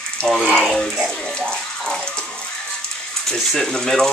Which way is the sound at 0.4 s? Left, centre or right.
Centre.